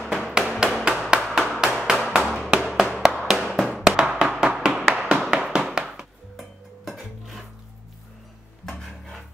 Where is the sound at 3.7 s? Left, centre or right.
Centre.